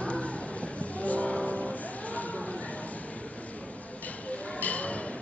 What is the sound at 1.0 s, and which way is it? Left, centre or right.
Vehicle, left.